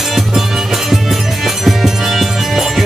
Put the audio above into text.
(no speech)